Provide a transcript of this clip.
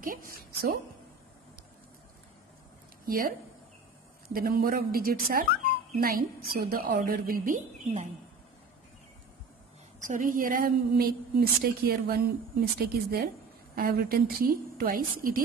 Okay, so here the number of digits are 9, so the order will be 9. Sorry, here I have made mistake, here one mistake is there. I have written 3 twice. It